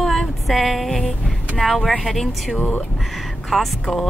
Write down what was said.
I would say. Now we're heading to Costco.